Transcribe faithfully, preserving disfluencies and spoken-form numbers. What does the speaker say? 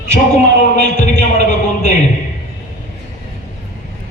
ಶಿವಕುಮಾರ್ ಅವ್ರ ಮೇಲೆ ತನಿಖೆ ಮಾಡಬೇಕು ಅಂತ ಹೇಳಿ.